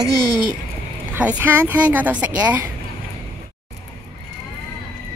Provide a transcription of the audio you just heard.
以去餐廳嗰度食嘢。